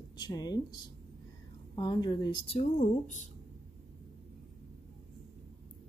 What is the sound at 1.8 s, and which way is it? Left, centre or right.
A woman's voice, centre.